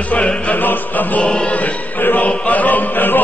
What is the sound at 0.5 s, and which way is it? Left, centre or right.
Music, left.